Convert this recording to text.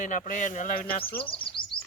આપણે એને હલાવી નાખશું.